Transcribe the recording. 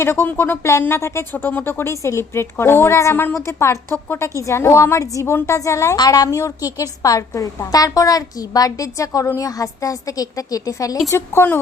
এরকম কোনো প্ল্যান না থাকে, ছোট মোটো করেই সেলিব্রেট করা। ওর আর আমার মধ্যে পার্থক্যটা কি জানো? ও আমার জীবনটা জ্বালায় আর আমি ওর কেকের স্পার্কলটা। তারপর আর কি, বার্থডের যা করণীয়, হাসতে হাসতে কেকটা কেটে ফেলে। কিছুক্ষণ।